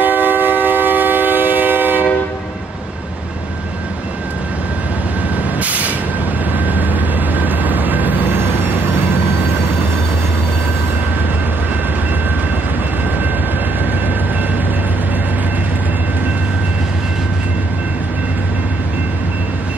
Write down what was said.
(no speech)